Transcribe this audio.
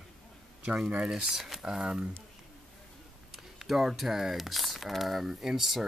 Johnny Unitas, dog tags, insert.